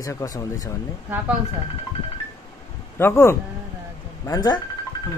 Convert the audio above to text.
कसो हुँदैछ भन्ने थाहा पाउँछ। रकु भान्जा।